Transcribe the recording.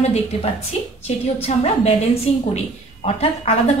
আমরা দেখতে পাচ্ছি সেটি হচ্ছে আমরা ব্যালেন্সিং করি, অর্থাৎ আলাদা।